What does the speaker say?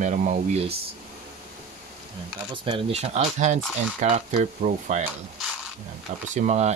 Meron mga wheels. Ayan. Tapos meron din siyang alt hands and character profile. Ayan. Tapos yung mga